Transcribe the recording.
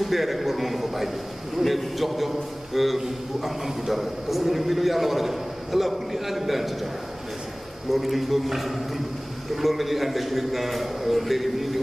Dee rek war moo fa bàyyi, mais du jox du am du dara, parce que ñun li ñu Yàlla war a jox, allah kulli alin daan ci jox. Loolu ñun loolu mooy suñu dund, te loolu la ñuy ànd ak président léegi mii di.